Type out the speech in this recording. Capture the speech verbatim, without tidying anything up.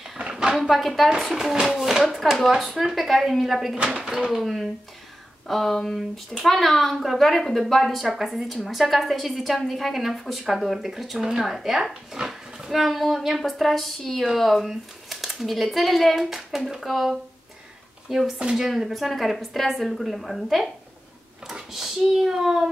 Am împachetat și cu tot cadouașul pe care mi l-a pregătit um, um, Ștefana în colaborare cu The Body Shop, ca să zicem așa, că asta și ziceam, zic, hai că ne-am făcut și cadouri de Crăciun în altea. Mi-am, mi-am păstrat și uh, bilețelele, pentru că eu sunt genul de persoană care păstrează lucrurile mărunte. Și uh,